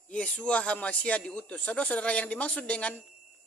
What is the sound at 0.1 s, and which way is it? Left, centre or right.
Speech, centre.